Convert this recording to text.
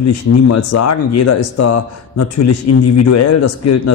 Niemals sagen. Jeder ist da natürlich individuell. Das gilt